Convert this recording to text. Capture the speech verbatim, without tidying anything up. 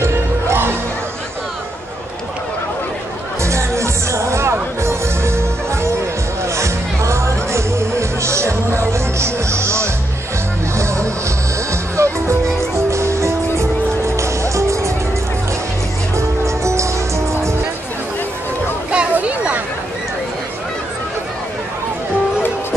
Karolina!